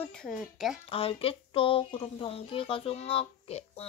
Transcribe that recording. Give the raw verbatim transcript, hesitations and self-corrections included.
줄게. 알겠어. 그럼 변기가 송할게.